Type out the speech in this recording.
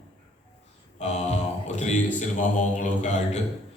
ഒത്തിരി സിനിമാ മോഹങ്ങളൊക്കെ ആയിട്ട്.